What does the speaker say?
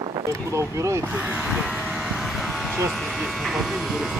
Куда убирается, сюда. Сейчас здесь не поднимем.